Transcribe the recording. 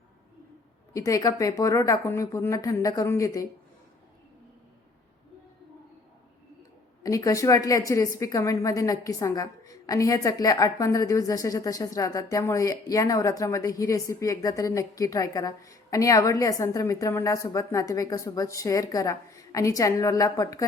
इथे एका पेपरवर टाकून मी पूर्ण थंड करून घेते. आणि कशी वाटली याची रेसिपी कमेंटमध्ये नक्की सांगा. आणि ह्या चकल्या 8-15 दिवस जशाच्या तशाच राहतात, त्यामुळे या नवरात्रामध्ये ही रेसिपी एकदा तरी नक्की ट्राय करा. आणि आवडली असेल तर मित्रमंडळासोबत, नातेवाईकासोबत शेअर करा आणि चॅनलला पटकन.